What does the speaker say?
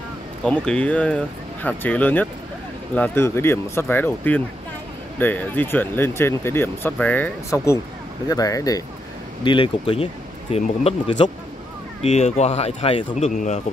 Có một cái hạn chế lớn nhất là từ cái điểm soát vé đầu tiên để di chuyển lên trên cái điểm soát vé sau cùng, cái vé để đi lên cầu kính ấy, thì mất một cái dốc đi qua hai hệ thống đường cầu.